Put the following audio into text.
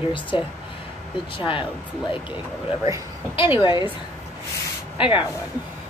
To the child's liking or whatever. Anyways, I got one.